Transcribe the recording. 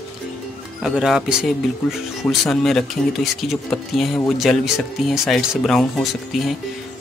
अगर आप इसे बिल्कुल फुल सन में रखेंगे तो इसकी जो पत्तियां हैं वो जल भी सकती हैं, साइड से ब्राउन हो सकती हैं।